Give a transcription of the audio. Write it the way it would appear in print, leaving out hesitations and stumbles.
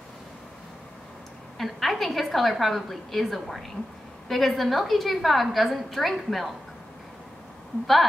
And I think his color probably is a warning because the milky tree frog doesn't drink milk. But